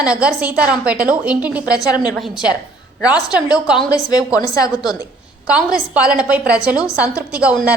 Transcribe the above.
నగర్ సీతారాంపేటలో ఇంటింటి ప్రచారం నిర్వహించారు. రాష్ట్రంలో కాంగ్రెస్ వేవ్ కొనసాగుతోంది. కాంగ్రెస్ పాలనపై ప్రజలు సంతృప్తిగా ఉన్నారు.